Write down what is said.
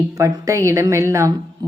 பட்ட இடமெல்லாம்.